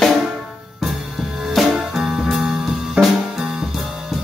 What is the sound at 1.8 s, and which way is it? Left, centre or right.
Music, centre.